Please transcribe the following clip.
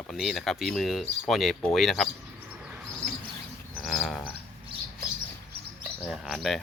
วันนี้นะครับฝีมือพ่อใหญ่โป๋ยนะครับ ได้อาหารได้